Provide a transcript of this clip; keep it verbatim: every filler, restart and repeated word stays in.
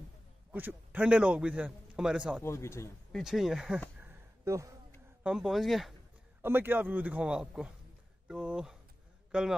कुछ ठंडे लोग भी थे हमारे साथ, वो भी पीछे ही हैं। पीछे ही हैं। तो हम पहुंच गए। अब मैं क्या व्यू दिखाऊंगा आपको, तो कल मैं।